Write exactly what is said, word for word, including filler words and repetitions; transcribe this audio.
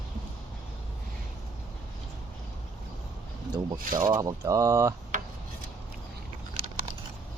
ดูบักจอบักจอ